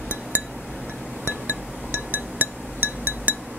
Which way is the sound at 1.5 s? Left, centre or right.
Right.